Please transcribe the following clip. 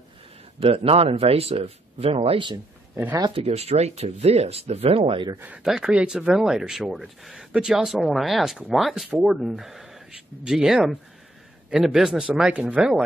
the non-invasive ventilation and have to go straight to this, the ventilator, that creates a ventilator shortage. But you also want to ask, why is Ford and GM in the business of making ventilators?